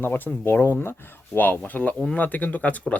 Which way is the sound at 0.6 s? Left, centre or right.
Left.